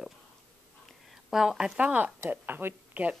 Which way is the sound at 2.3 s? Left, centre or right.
Right.